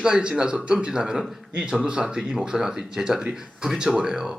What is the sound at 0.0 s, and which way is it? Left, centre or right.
Speech, centre.